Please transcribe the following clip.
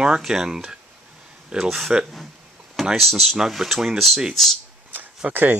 Work, and it'll fit nice and snug between the seats. Okay,